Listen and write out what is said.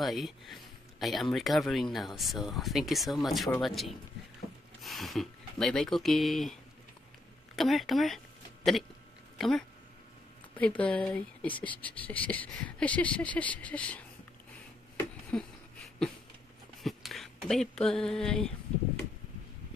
I am recovering now. So thank you so much for watching. Bye bye, Cookie. Come here, come here. Dali. Come here. Bye bye. Bye bye.